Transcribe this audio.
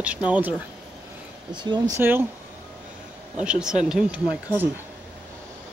Schnauzer. Is he on sale? I should send him to my cousin.